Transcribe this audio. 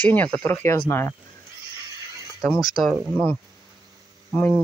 О которых я знаю. Потому что, ну, мы